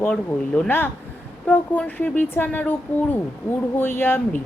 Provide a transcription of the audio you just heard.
হইল না, তখন সে বিছানার উপর উপুড় হইয়া।